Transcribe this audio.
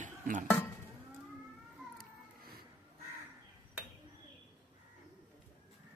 இந்தாங்க.